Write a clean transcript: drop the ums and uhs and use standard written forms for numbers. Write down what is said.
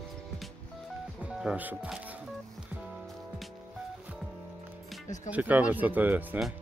Proszę bardzo. Ciekawe, co to jest, nie?